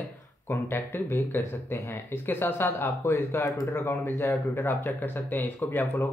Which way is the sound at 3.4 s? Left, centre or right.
Left.